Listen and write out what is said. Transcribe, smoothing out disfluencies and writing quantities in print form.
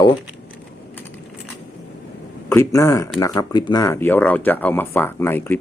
คลิปหน้านะครับ คลิปหน้าเดี๋ยวเราจะเอามาฝากในคลิป